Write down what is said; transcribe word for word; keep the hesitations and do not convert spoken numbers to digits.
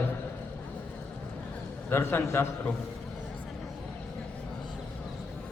દર્શન શાસ્ત્રો.